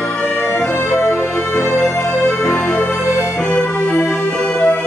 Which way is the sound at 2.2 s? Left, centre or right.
Centre.